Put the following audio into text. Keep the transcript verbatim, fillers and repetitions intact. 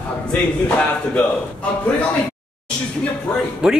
Zane, you have to go. I'm putting on my shoes. Give me a break. What are you